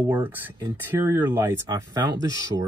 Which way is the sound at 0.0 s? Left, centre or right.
Centre.